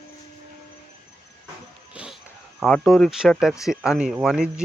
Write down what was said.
Auto rickshaw, taxi आणि वाणिज्यिक.